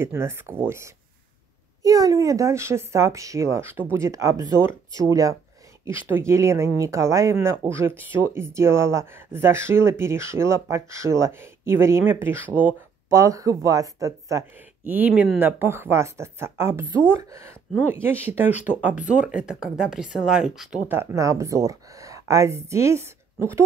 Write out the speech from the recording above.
Насквозь. И Алюня дальше сообщила, что будет обзор тюля, и что Елена Николаевна уже все сделала, зашила, перешила, подшила. И время пришло похвастаться. Именно похвастаться. Обзор, ну, я считаю, что обзор — это когда присылают что-то на обзор. А здесь, ну, кто